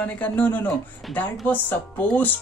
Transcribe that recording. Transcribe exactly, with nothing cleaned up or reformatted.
उन्होंने कहा no no no, that was supposed.